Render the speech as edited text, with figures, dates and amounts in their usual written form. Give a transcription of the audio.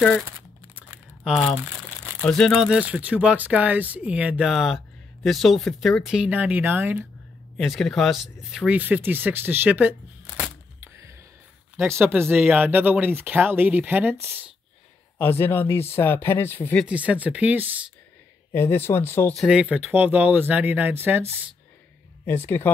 Shirt. I was in on this for $2, guys, and this sold for $13.99, and it's going to cost $3.56 to ship it. Next up is another one of these Cat Lady pennants. I was in on these pennants for 50 cents a piece, and this one sold today for $12.99, and it's going to cost